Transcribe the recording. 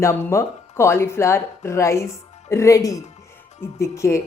ನಮ್ಮ cauliflower rice ready. ಇದಕ್ಕೆ.